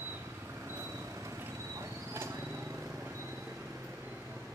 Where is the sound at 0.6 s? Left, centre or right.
Right.